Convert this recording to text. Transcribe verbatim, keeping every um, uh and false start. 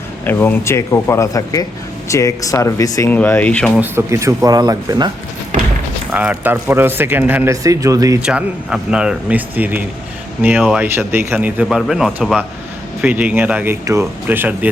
এবং চেকও করা থাকে। চেক, সার্ভিসিং বা এই সমস্ত কিছু করা লাগবে না। আর তারপরেও second hand AC যদি চান, আপনার মিস্ত্রি নিয়েও আইসা দেখা নিতে পারবেন, অথবা ফিটিংয়ের আগে একটু প্রেশার দিয়ে।